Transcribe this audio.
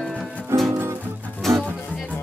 (no speech)